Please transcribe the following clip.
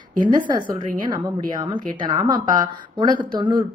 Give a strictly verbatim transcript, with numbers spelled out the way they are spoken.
என்ன சார் சொல்றீங்க? நம்ப முடியாமல் கேட்டான். ஆமாப்பா, உனக்கு தொண்ணூறு.